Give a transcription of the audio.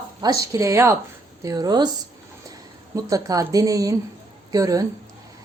Aşk ile yap diyoruz. Mutlaka deneyin, görün.